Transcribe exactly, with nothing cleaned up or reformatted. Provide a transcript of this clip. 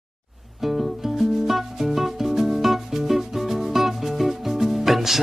Pensar.